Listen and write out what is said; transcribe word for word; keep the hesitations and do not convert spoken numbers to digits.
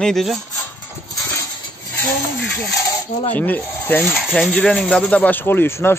Ne diyeceğim? Böyle yiyeceğim. Kolay. Şimdi ten, tencerenin tadı da başka oluyor. Şuna.